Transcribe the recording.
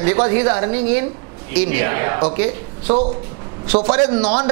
Because he is earning in India. Okay. So far as non